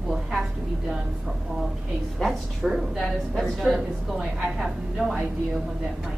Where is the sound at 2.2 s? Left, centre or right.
Centre.